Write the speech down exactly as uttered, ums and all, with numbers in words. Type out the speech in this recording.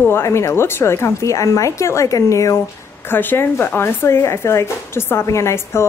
I mean, it looks really comfy. I might get like a new cushion, but honestly, I feel like just slapping a nice pillow